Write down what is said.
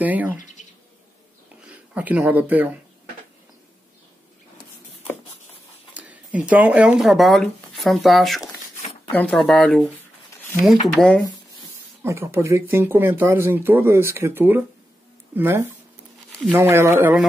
Tem, ó. Aqui no rodapé, ó. Então, é um trabalho fantástico. É um trabalho muito bom. Aqui, ó, pode ver que tem comentários em toda a escritura, né? Não, ela não.